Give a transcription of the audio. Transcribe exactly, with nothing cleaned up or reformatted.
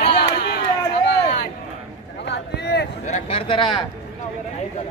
जरा कर जरा.